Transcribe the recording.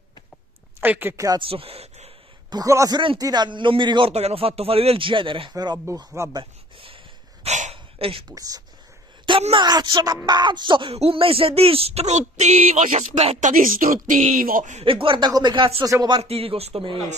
E che cazzo. Con la Fiorentina non mi ricordo che hanno fatto fare del genere, però boh, vabbè. Espulso. T'ammazzo, t'ammazzo! Un mese distruttivo ci aspetta, distruttivo! E guarda come cazzo siamo partiti con sto mese.